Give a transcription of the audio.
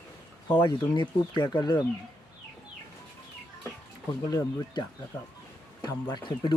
เพราะว่าอยู่ตรงนี้ปุ๊บแกก็เริ่ม คนก็เริ่มรู้จักแล้วก็ ทำวัดขึ้นไปดู